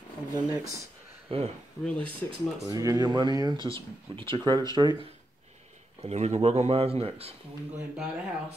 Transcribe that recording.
Over the next really 6 months. When you get your money in, just get your credit straight, and then we can work on mine next. And we can go ahead and buy the house.